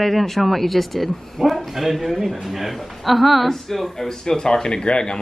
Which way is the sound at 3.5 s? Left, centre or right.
Centre.